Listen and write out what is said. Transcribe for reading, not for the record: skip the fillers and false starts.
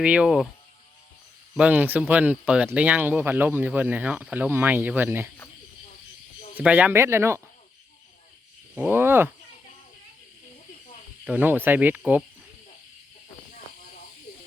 วิว เบิ่งซุมเพิ่นเปิดหรือยังบ่ พัดลมอยู่เพิ่นเนี่ยเนาะ พัดลมใหม่อยู่เพิ่นเนี่ย สิไปยามเบ็ดแล้วเนาะ โอ้ โตโน่ใส่เบ็ดกบ